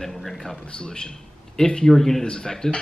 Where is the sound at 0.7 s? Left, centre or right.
Left.